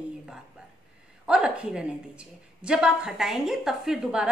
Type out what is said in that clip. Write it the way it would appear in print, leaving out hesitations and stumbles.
बार बार, और रखी रहने दीजिए। जब आप हटाएंगे तब फिर दोबारा।